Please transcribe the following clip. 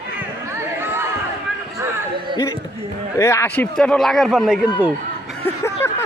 এ আসিফটা তো লাগার পার নাই কিন্তু।